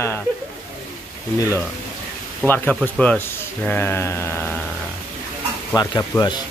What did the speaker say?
Ini loh, keluarga bos-bos. Nah, keluarga bos.